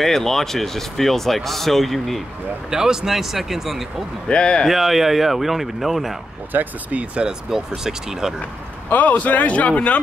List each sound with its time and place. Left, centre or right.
0.0 s speech: centre
2.7 s speech: centre
4.3 s speech: left
4.6 s speech: centre
6.5 s speech: right
7.5 s speech: centre
8.8 s speech: left